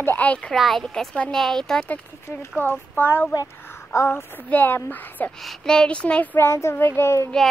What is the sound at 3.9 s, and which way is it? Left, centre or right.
Speech, left.